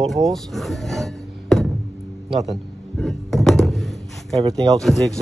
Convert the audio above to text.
Bolt holes, nothing. Everything else is the